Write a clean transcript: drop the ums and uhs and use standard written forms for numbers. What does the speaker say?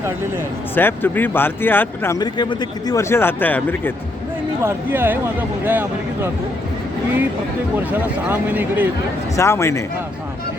काढलेले आहे. साहेब, तुम्ही भारतीय आहात, पण अमेरिकेमध्ये किती वर्ष राहताय अमेरिकेत? नाही, मी भारतीय आहे. माझा मुलगा आहे, अमेरिकेत राहतो. मी प्रत्येक वर्षाला 6 महिने इकडे येतो. 6 महिने? हां, 6 महिने.